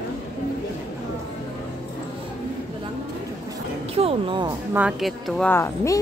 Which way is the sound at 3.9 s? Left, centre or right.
Right.